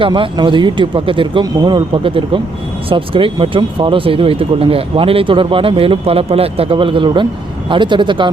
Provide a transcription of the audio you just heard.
நமது யூடியூப் பக்கத்திற்கும் முகநூல் பக்கத்திற்கும் சப்ஸ்கிரைப் மற்றும் ஃபாலோ செய்து வைத்துக் கொள்ளுங்கள். வானிலை தொடர்பான மேலும் பல பல தகவல்களுடன் அடுத்தடுத்த.